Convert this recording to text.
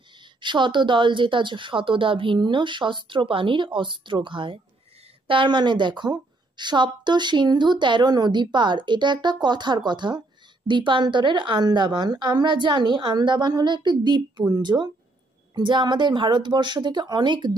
শতদল যেতা শতদা ভিন্ন শস্ত্রপাণির অস্ত্র ঘায়। তার মানে দেখো, সপ্ত সিন্ধু 13 নদী পার, এটা একটা কথার কথা। দ্বীপান্তরের আন্দামান, আমরা জানি আন্দামান হলো একটি দ্বীপপুঞ্জ যা আমাদের ভারতবর্ষ থেকে অনেক।